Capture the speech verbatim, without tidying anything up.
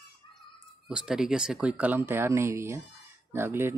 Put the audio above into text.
उस तरीके से कोई कलम तैयार नहीं हुई है। अगले।